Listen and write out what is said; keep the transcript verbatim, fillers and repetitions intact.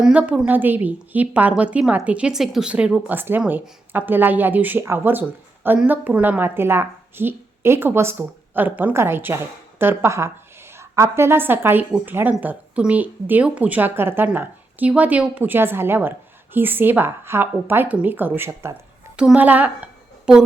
अन्नपूर्णा देवी ही पार्वती मातेचेच एक दुसरे रूप असल्यामुळे आपल्याला या दिवशी आवर्जून अन्नपूर्णा मातेला ही एक वस्तू अर्पण करायची आहे. तर पहा, आपल्याला सकाळी उठल्यानंतर तुम्ही देवपूजा करताना किंवा देवपूजा झाल्यावर ही सेवा, हा उपाय तुम्ही करू शकतात. तुम्हाला.